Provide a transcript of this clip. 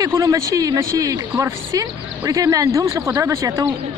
يكونوا ماشي كبار في السن، ولكن ما عندهمش القدرة باش يعطيو.